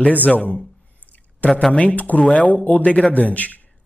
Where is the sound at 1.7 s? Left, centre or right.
Left.